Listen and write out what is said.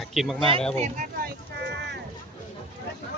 กินมากๆเลยครับผม อร่อยค่ะ